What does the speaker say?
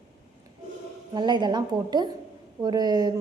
நல்லா இதெல்லாம் போட்டு ஒரு